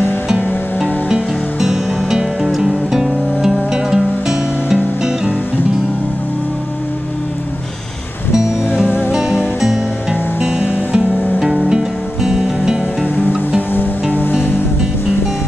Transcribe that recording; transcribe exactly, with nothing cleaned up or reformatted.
(no speech)